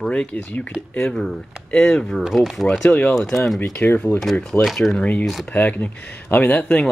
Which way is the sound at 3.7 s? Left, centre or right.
Left.